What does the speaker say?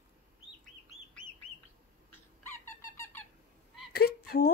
Good boy.